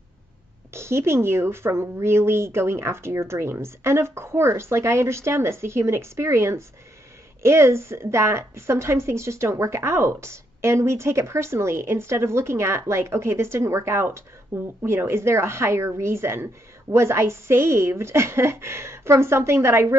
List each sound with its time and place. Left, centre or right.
0.7 s a woman's voice: right